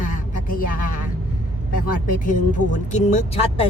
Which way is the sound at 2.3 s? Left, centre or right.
Left.